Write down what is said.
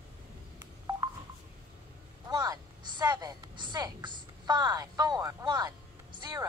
1 7 6 5 4 1 0.